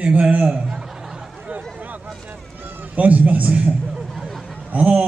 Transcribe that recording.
年快乐，恭喜发财。然后。